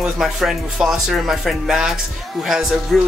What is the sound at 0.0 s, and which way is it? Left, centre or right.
Speech, centre.